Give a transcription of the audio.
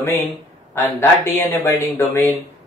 Domain, and that DNA binding domain